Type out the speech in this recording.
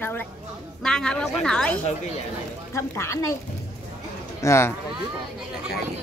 Mang họ đâu có nổi. Thông cảm đi. À.